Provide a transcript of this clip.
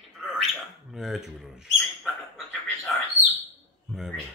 Neću Grožića. Ne.